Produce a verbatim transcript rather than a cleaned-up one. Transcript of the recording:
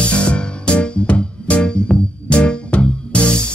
(no speech)